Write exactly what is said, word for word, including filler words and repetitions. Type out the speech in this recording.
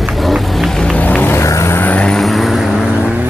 (no speech)